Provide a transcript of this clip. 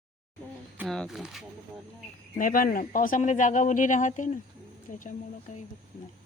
हो का? नाही, पण पावसामध्ये जागा ओली राहते ना, त्याच्यामुळं काही होत नाही.